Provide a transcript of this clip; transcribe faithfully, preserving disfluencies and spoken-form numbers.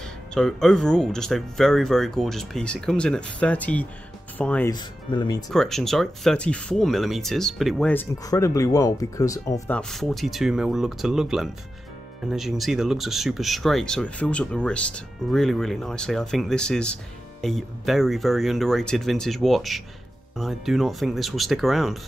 So overall, just a very, very gorgeous piece. It comes in at thirty-five millimeters, correction, sorry, thirty-four millimeters, but it wears incredibly well because of that forty-two millimeter lug to lug length. And as you can see, the lugs are super straight, so it fills up the wrist really, really nicely. I think this is a very, very underrated vintage watch, and I do not think this will stick around.